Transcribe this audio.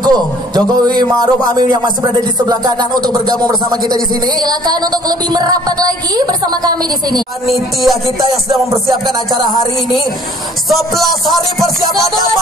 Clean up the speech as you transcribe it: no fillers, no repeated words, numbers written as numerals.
Jokowi Ma'ruf Amin yang masih berada di sebelah kanan untuk bergabung bersama kita di sini. Silakan untuk lebih merapat lagi bersama kami di sini. Panitia kita yang sedang mempersiapkan acara hari ini, 11 hari persiapannya.